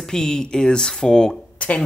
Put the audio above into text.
Recipe is for 10